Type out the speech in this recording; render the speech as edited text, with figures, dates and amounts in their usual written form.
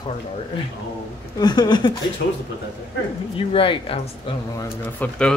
Card art. Oh, okay. They chose to put that there. You're right. I don't know why I was gonna flip those.